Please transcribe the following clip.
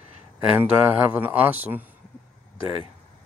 And have an awesome day.